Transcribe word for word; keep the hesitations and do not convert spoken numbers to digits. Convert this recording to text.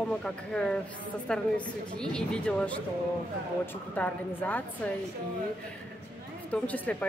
Как со стороны судьи и видела, что как бы очень крутая организация, и в том числе.